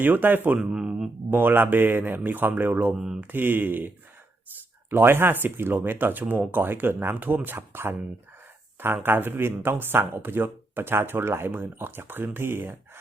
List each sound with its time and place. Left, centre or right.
0.0 s speech: right
0.6 s a sound: centre
1.3 s speech: right
9.0 s speech: right